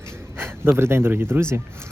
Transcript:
Добрий день, дорогі друзі.